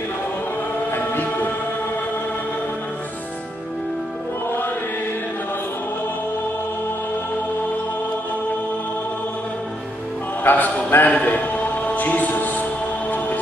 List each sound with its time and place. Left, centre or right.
0.9 s choir: left
10.4 s music: left
11.1 s speech: left
11.3 s music: left